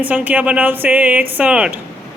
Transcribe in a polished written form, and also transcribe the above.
સંખ્યા બનાવશે 61.